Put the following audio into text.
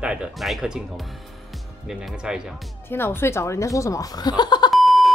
代的哪一颗镜头吗？你们两个猜一下。天哪，我睡着了，你在说什么？